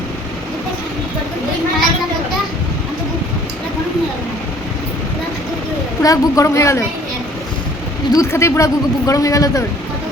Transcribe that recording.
পুরা বুক গরম হয়ে গেল। দুধ খেতেই পুরা বুক গরম হয়ে গেল তোর।